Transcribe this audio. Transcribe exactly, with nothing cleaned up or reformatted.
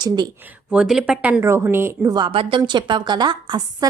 వదిలిపెట్టను రోహిణి, నువ్వు అబద్ధం చెప్పావు కదా, అస్సలు.